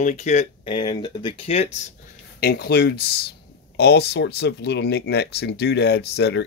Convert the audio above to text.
Kit, and the kit includes all sorts of little knickknacks and doodads that are